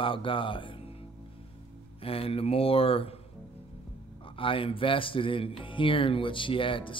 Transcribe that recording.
About God. And the more I invested in hearing what she had to